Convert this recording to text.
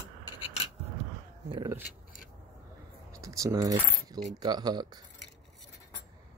There it is. It's a knife, a little gut hook.